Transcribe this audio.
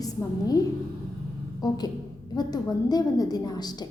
Mummy. Okay, ಇವತ್ತು ಒಂದೇ ಒಂದು ದಿನ ಅಷ್ಟೆ.